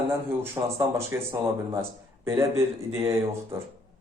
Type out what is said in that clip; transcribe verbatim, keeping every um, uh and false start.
Məndən hüquqşünasdan başqa heç nə ola bilməz. Belə bir ideya yoxdur.